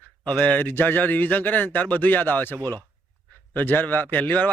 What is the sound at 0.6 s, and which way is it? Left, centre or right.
Speech, left.